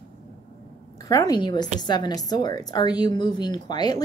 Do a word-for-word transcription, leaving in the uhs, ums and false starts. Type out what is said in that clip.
Crowning you as the Seven of Swords. Are you moving quietly?